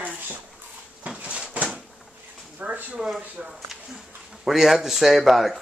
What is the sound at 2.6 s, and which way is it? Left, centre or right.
Speech, right.